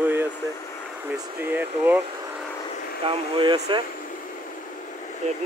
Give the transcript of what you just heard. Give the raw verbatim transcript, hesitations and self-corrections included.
হৈ আছে, মিস্ত্ৰী এট ৱৰ্ক, কাম হৈ আছে।